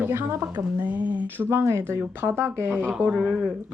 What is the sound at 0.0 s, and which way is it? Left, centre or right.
Speech, right.